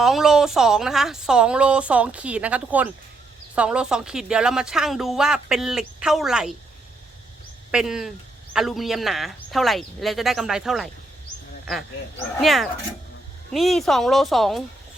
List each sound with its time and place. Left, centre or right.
0.0 s speech: centre
7.7 s speech: centre